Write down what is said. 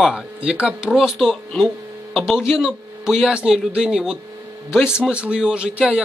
Яка просто, ну, обалденно пояснює людині от весь смисл його життя, як.